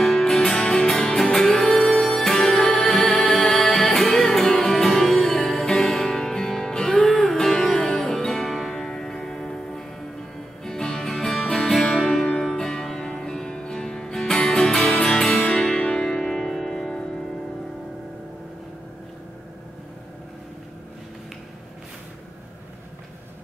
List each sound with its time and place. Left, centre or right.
0.0 s music: centre
15.4 s music: left
15.9 s music: centre